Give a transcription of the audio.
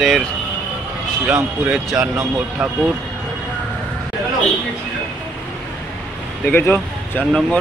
শ্রীরামপুরের 4 নম্বর ঠাকুর দেখেছো? 4 নম্বর।